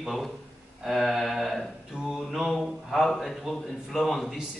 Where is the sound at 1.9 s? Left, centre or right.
Right.